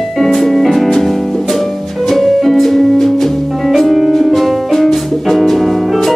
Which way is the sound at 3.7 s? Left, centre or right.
Centre.